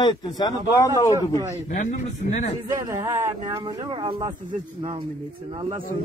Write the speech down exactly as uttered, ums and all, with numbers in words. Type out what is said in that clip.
Ettin. Senin duanla oldu bu iş. Memnun musun nene? Size de he memnunum. Allah sizi memnun etsin. Allah sizi.